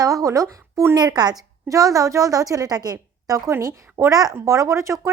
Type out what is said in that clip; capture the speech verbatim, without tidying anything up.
দেওয়া হলো পুণ্যের কাজ। জল দাও, জল দাও ছেলেটাকে। তখনই ওরা বড় বড় চোখ করে।